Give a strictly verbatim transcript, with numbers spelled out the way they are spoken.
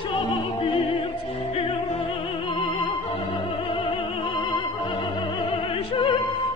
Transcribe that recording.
Wird erreichen.